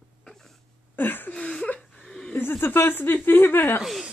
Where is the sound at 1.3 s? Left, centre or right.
Left.